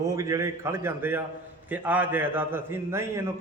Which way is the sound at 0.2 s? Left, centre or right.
Centre.